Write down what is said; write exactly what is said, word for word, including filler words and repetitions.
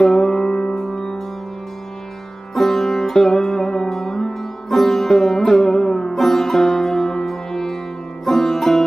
(no speech)